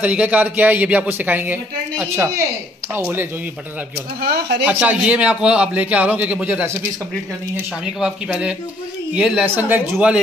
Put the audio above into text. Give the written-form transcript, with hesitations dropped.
तरीक़ाकार क्या है ये भी आपको सिखाएंगे। अच्छा हाँ ओले जो भी बटर आपकी होता है। अच्छा ये मैं आपको अब लेके आ रहा हूँ क्योंकि मुझे रेसिपीज कंप्लीट करनी है शामी कबाब की। पहले ये लहसुन का एक जुआ ले।